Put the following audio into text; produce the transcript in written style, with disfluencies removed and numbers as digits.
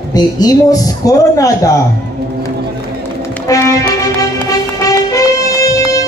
De Imus Coronada.